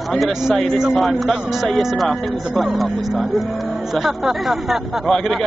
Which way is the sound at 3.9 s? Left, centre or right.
Centre.